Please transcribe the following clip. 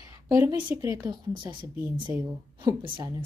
Pero may sekreto akong sasabihin sa'yo. Huwag mo sanang